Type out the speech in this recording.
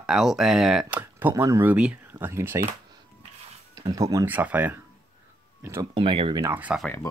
Pokemon Ruby, as you can see, and Pokemon Sapphire. It's Omega Ruby now, Sapphire, but.